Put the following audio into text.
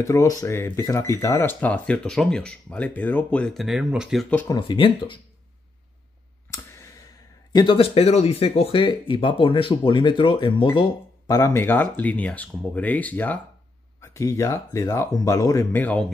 Empiezan a pitar hasta ciertos ohmios, ¿vale? Pedro puede tener unos ciertos conocimientos. Y entonces Pedro dice, coge y va a poner su polímetro en modo para megar líneas. Como veréis, ya aquí ya le da un valor en megaohmios.